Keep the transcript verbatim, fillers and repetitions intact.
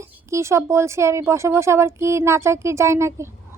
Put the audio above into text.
কী সব বলছি আমি, বসে বসে আবার কি নাচা কি যায় নাকি।